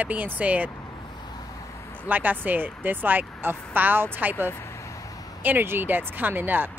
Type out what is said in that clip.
That being said, like I said, there's like a foul type of energy that's coming up.